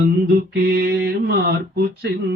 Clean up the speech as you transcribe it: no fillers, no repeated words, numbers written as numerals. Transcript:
అందుకే మార్పు.